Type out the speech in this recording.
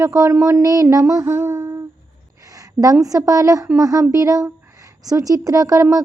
কর্মণ্যে নমঃ। দংশপাল মহাবীর সুচিত্রকর্ম।